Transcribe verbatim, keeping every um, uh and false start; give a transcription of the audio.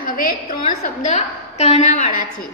હવે ત્રણ શબ્દ કાનાવાળા છે.